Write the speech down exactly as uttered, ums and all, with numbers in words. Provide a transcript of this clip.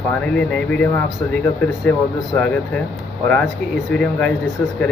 Finally नई video में आप सभी का फिर से बहुत बहुत स्वागत है। और आज की इस वीडियो में गाइस डिस्कस करें।